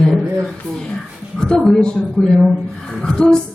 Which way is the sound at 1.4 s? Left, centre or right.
Centre.